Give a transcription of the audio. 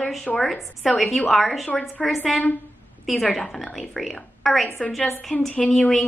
Shorts. So if you are a shorts person, these are definitely for you. All right, so just continuing